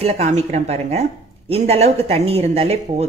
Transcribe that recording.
காமிக்கிறேன் பாருங்க. இந்த அளவுக்கு தண்ணி இருந்தாலே போதும்.